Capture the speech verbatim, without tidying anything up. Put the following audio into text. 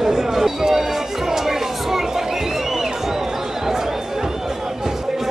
Comenzó el partido.